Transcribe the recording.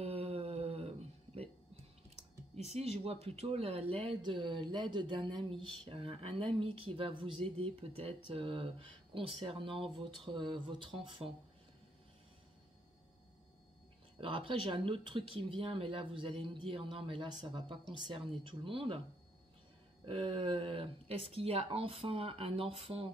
Mais ici, je vois plutôt l'aide d'un ami, un ami qui va vous aider peut-être concernant votre enfant. Alors après, j'ai un autre truc qui me vient, mais là, vous allez me dire, non, mais là, ça va pas concerner tout le monde. Est-ce qu'il y a enfin un enfant?